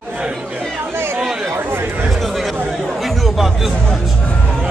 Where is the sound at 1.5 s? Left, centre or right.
Right.